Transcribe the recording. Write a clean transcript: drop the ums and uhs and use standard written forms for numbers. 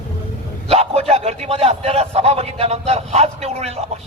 लाखोच्या गर्दीमध्ये असणाऱ्या सभा बघितल्यानंतर हाच निवडून येईल. पक्ष.